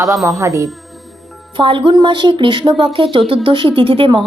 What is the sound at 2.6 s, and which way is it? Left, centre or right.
Speech, right.